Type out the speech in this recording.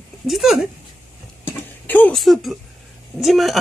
実はね、今日のスープ、自前、